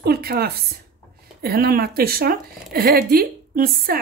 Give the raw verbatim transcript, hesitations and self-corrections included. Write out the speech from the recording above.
والكرافس. هنا مطيشه هادي نص ساعة.